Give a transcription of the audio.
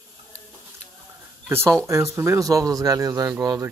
Pessoal, os primeiros ovos das galinhas da Angola.